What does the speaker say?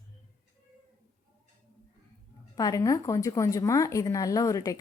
பாருங்கள், கொஞ்சம் கொஞ்சமாக இது நல்ல ஒரு